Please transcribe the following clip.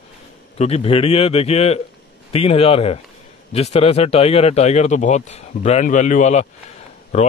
क्योंकि भेड़िए देखिए 3000 है। जिस तरह से टाइगर है, टाइगर तो बहुत ब्रांड वैल्यू वाला।